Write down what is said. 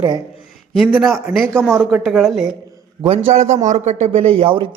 ಇಂದಿನ ಅನೇಕ ಮಾರುಕಟ್ಟೆಗಳಲ್ಲಿ ಗೊಂಜಾಳದ ಮಾರುಕಟ್ಟೆ ಬೆಲೆ ಯಾವ ರೀತಿ.